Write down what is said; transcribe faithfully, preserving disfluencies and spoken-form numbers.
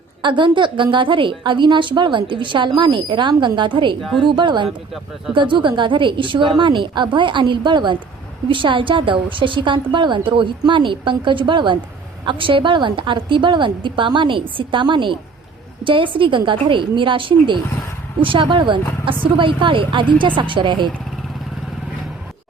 अगंध गंगाधरे, अविनाश बळवंत, विशाल माने, राम गंगाधरे, गुरु बळवंत, गजू गंगाधरे, ईश्वर माने, अभय अनिल बळवंत, विशाल जाधव, शशिकांत बळवंत, रोहित माने, पंकज बळवंत, अक्षय बळवंत, आरती बळवंत, दीपा माने, सीता माने, जयश्री गंगाधरे, मीरा शिंदे, उषा बळवंत, अश्रुबाई काळे आदींच्या स्वाक्षऱ्या आहेत.